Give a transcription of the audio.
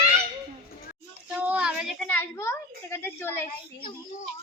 তো আমরা যেখানে আসবো সেখানটা চলে এসেছি।